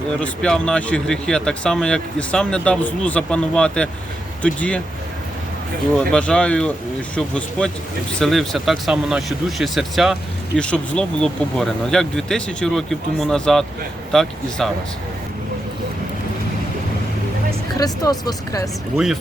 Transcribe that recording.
Розп'яв наші гріхи, так само, як і сам не дав злу запанувати тоді. То бажаю, щоб Господь вселився так само в наші душі, серця, і щоб зло було поборено, як 2000 років тому назад, так і зараз. Христос Воскрес!